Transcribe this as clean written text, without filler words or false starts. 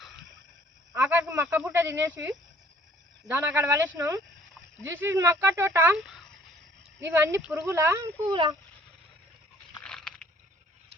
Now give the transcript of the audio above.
ఆఖరికి మక్క బుట్ట తినేసి దాన్ని అక్కడ పడేసినాం. This is మక్క తోట. ఇవన్నీ పురుగులా పువ్వులా?